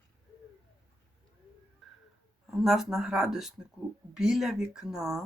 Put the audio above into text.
У нас на градуснику біля вікна.